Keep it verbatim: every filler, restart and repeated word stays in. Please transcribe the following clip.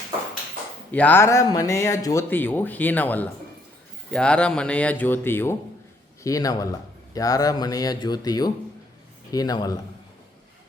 ಯಾರ ಮನೆಯ ಜ್ಯೋತಿಯು ಹೀನವಲ್ಲ? ಯಾರ ಮನೆಯ ಜ್ಯೋತಿಯು ಹೀನವಲ್ಲ? ಯಾರ ಮನೆಯ ಜ್ಯೋತಿಯು ಹೀನವಲ್ಲ?